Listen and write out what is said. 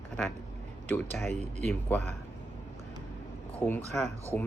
ขนาดจุใจอิ่มกว่า คุ้มค่าคุ้ม